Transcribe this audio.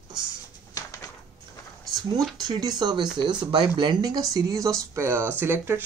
Smooth 3D surfaces by blending a series of selected